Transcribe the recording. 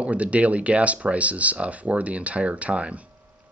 What were the daily gas prices for the entire time?